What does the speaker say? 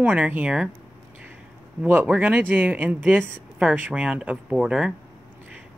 Corner here, what we're going to do in this first round of border.